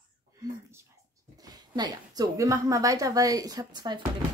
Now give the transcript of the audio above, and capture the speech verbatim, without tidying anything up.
Hm, ich weiß nicht. Naja, so, wir machen mal weiter, weil ich habe zwei volle.